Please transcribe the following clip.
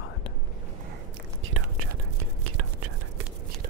Ketogenic, ketogenic,